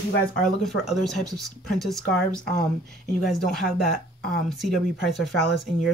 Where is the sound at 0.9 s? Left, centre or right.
Centre.